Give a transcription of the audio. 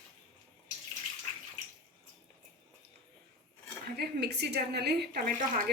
ಹಾಗೆ mixie ಜಾರ್ನಲ್ಲಿ tomato ಹಾಗೆ.